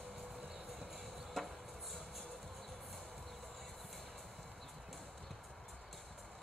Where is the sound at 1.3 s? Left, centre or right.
Centre.